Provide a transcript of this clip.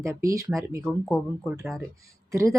பீஷ்மர் மிகவும் கோபம் கொள்றாரு.